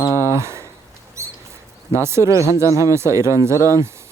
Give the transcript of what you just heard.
낮술을 한잔 하면서 이런저런.